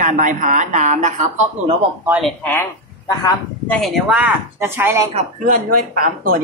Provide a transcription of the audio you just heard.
การบายพาสน้ำนะครับเข้าสู่ระบบ toilet tank นะครับ จะเห็นได้ว่าจะใช้แรงขับเคลื่อนด้วยปั๊มตัว